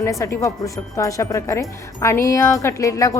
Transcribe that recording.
वापरू शकतो अशा प्रकारे. आणि कटलेटला.